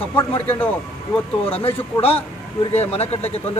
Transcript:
Support ಮಾಡ್ಕೊಂಡು ಇವತ್ತು ರಮೇಶು ಕೂಡ ಇವರಿಗೆ ಮನೆ ಕಟ್ಟಲಿಕ್ಕೆ ತೊಂದರೆ.